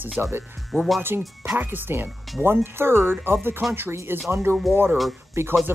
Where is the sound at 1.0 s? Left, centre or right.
Right.